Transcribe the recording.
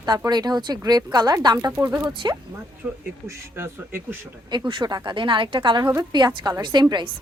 তারপরে এটা হচ্ছে গ্রেপ কালার, দামটা পড়বে হচ্ছে মাত্র 2100 টাকা। 2100 টাকা। দেন আরেকটা কালার হবে পেঁয়াজ colour, same price.